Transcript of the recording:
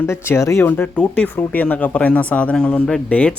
ചെറിയുണ്ട്, tutti Frooti എന്നൊക്കെ പറയുന്ന സാധനങ്ങളുണ്ട്, ഡേറ്റ്സ്.